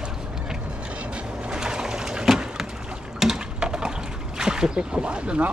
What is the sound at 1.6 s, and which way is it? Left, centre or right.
Pigeon, centre.